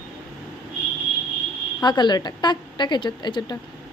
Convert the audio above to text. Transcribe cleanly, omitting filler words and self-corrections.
हा कलर टाक, टाक टाक याच्यात, याच्यात टाक.